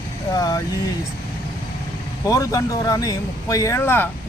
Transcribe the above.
ఈ పోరు దండోరాని 30 ఏళ్ల.